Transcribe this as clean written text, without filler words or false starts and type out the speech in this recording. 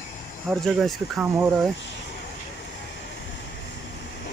हर जगह इसका काम हो रहा है।